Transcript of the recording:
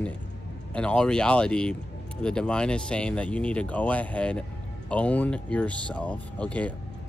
In all reality, the divine is saying that you need to go ahead, own yourself, okay?